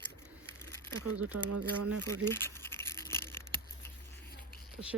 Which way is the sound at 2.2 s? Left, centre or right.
Centre.